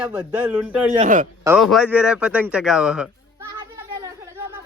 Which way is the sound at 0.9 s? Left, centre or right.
Right.